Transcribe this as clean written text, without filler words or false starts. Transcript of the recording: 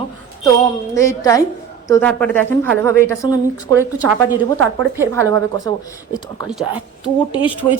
তো এইটাই। তো তারপরে দেখেন ভালোভাবে এটার সঙ্গে মিক্স করে একটু চাপা দিয়ে দেবো, তারপরে ফের ভালোভাবে কষাবো। এই তরকারিটা এত টেস্ট হয়েছে।